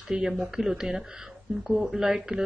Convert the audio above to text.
या मुवक्किल होते हैं ना, उनको लाइट कलर।